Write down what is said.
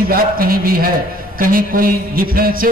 बात कहीं भी है, कहीं कोई डिफरेंस।